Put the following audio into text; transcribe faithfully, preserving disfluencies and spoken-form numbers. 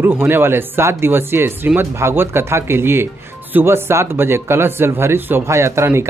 शुरू होने वाले सात दिवसीय श्रीमद् भागवत कथा के लिए सुबह सात बजे कलश जलभरी शोभा यात्रा निकाली।